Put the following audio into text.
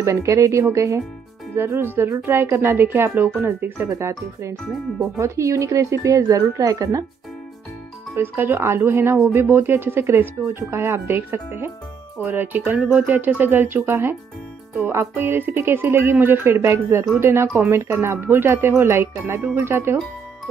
बनके रेडी हो गए हैं। ज़रूर ज़रूर ट्राई करना। देखिए आप लोगों को नज़दीक से बताती हूँ फ्रेंड्स मैं, बहुत ही यूनिक रेसिपी है, ज़रूर ट्राई करना। और इसका जो आलू है ना वो भी बहुत ही अच्छे से क्रिस्पी हो चुका है, आप देख सकते हैं। और चिकन भी बहुत ही अच्छे से गल चुका है। तो आपको ये रेसिपी कैसी लगी मुझे फीडबैक ज़रूर देना, कमेंट करना भूल जाते हो, लाइक करना भी भूल जाते हो।